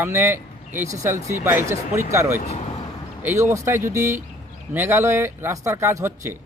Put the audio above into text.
সামনে HSLC বা HS পরীক্ষা রয়েছে। এই অবস্থায় যদি মেঘালয়ে রাস্তার কাজ হচ্ছে।